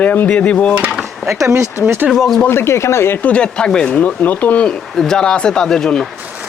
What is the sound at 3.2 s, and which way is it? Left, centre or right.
Cutlery, left.